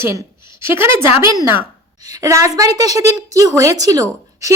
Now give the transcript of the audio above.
সেখানে যাবেন না। রাজবাড়িতে সেদিন কি হয়েছিল।